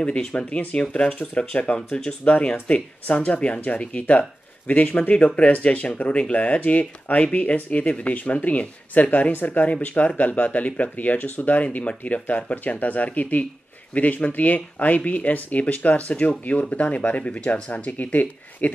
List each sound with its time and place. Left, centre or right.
0.0 s speech: left